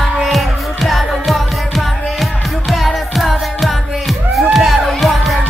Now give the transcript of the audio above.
Runway. You better walk that runway. You better serve that runway. You better walk that.